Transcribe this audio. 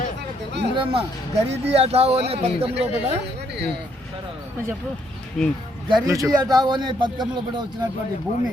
ఇందిరమ్మ గరీబీ హఠావో అనే పథకం లోపల, గరీబీ హఠావో అనే పథకం లోపల వచ్చినటువంటి భూమి.